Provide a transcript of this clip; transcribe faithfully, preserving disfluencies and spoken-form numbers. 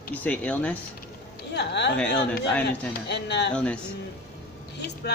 You say illness? Yeah. Okay, illness. I Yeah, yeah. understand that. And uh, Illness. mm, his.